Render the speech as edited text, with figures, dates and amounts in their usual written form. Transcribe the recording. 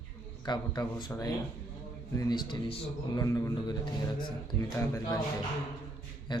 কাপড় টাপড় সরাইয়া জিনিস টিনিস লন্ডভন্ড করে থেকে রাখছে, তুমি তাড়াতাড়ি বাড়িতে।